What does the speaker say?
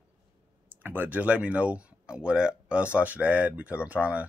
But just let me know what else I should add, because I'm trying to.